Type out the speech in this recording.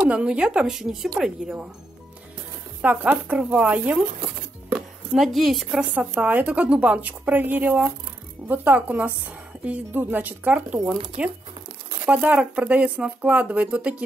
Но я там еще не все проверила. Так, открываем. Надеюсь, красота. Я только одну баночку проверила. Вот так у нас идут, значит, картонки. В подарок продавец нам вкладывает вот такие.